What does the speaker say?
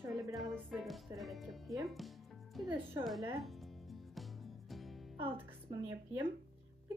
Şöyle biraz da size göstererek yapayım. Bir de şöyle alt kısmını yapayım. Bir